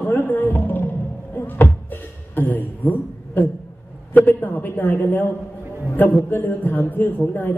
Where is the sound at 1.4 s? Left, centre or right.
Left.